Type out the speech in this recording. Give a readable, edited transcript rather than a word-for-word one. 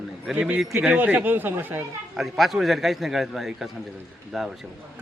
गल्लीमध्ये इतकी गणित किती वर्षापासून समस्या आहे? आधी 5 वर्ष झाली, काहीच नाही गळ्यात एका संध्याकाळी 10 वर्षापासून.